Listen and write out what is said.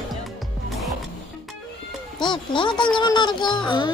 டேய் பிளேட் இங்கே தான்டா இருக்கு.